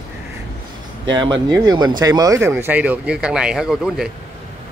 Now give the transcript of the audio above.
Nhà mình nếu như mình xây mới thì mình xây được như căn này hả cô chú anh chị.